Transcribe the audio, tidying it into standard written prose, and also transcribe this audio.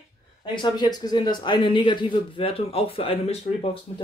Allerdings habe ich jetzt gesehen, dass eine negative Bewertung auch für eine Mystery Box mit